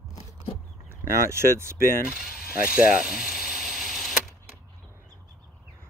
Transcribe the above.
Now it should spin like that.